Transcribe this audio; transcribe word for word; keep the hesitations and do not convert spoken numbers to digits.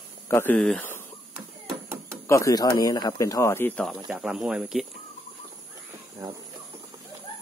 ก็คือ ก็คือท่อนี้นะครับ เป็นท่อที่ต่อมาจากลำห้วยเมื่อกี้ นะครับ